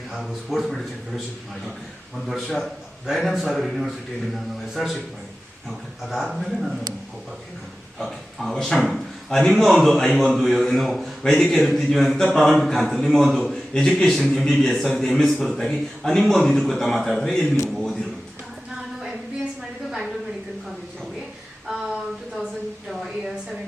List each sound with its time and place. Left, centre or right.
0.1 s speech: centre
2.2 s speech: centre
7.9 s a man's voice: centre
21.7 s a sound: centre